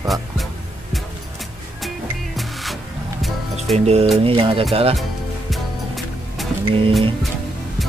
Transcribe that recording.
Pak. Fender ni jangan cakap lah. Ini.